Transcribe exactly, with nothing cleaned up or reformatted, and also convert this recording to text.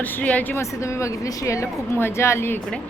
श्रेयाची मस्ती तुम्ही बघितली, श्रेयाला खूप मजा आली इकडे.